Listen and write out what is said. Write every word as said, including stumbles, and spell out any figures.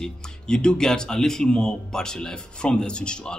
You do get a little more battery life from the S twenty-two Ultra.